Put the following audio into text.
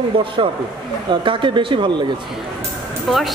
বর্ষা আপু, কাকে বেশি ভালো লেগেছে? বর্ষা।